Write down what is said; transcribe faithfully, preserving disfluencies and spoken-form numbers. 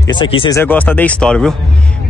Esse aqui vocês vão gostar da história, viu?